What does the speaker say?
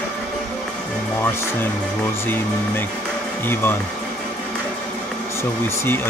Marson, Rosie McEvan. So we see a